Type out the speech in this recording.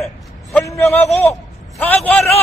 설명하고 사과하라!